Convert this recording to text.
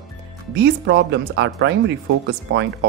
These problems are primary focus point